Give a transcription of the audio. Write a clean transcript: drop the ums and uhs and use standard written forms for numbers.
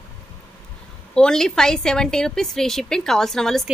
Only 570 rupees free shipping. కావాల్సిన వాళ్ళు.